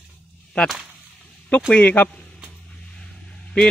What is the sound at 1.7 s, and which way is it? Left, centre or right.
Speech, centre.